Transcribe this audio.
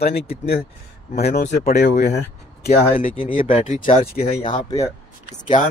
नहीं कितने महीनों से पड़े हुए हैं क्या है, लेकिन ये बैटरी चार्ज के है। यहाँ पे स्कैन।